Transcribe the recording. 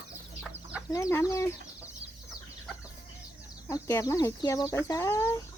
เล่นหาแม่ เอาแกบมาให้เคลียร์บ่ไปซะ